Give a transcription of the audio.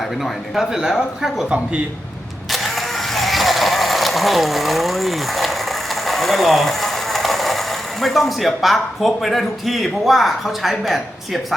ไปหน่อยหนึงถ้าเสร็จแล้วก็แค่กด2ที โอ้โห แล้วก็รอ ไม่ต้องเสียบปลั๊กพกไปได้ทุกที่ เพราะว่าเขาใช้แบตเสียบส